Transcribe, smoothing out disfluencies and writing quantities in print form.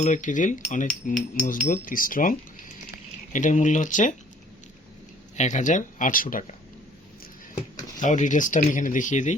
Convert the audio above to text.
একটি রিল, অনেক মজবুত, স্ট্রং। এটার মূল্য হচ্ছে 1800 টাকা। তাও ডিটেলসটা আমি এখানে দেখিয়ে দিই।